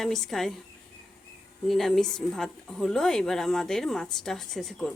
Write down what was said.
নিরামিষ খায়, নিরামিষ ভাত হলো। এবার আমাদের মাছটা শেষে করব।